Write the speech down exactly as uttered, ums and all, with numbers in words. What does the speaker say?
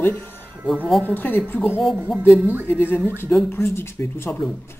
Vous rencontrez des plus grands groupes d'ennemis et des ennemis qui donnent plus d'X P, tout simplement.